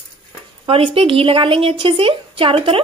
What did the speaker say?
और इस पे घी लगा लेंगे अच्छे से चारों तरफ।